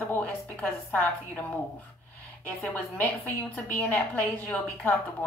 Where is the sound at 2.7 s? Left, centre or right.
Left.